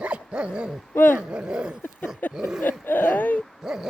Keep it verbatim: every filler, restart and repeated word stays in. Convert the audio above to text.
What?